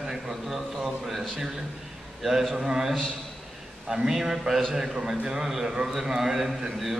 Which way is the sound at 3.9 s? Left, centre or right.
Centre.